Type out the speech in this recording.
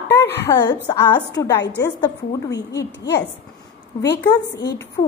Water helps us to digest the food we eat. Yes. Vegans eat food.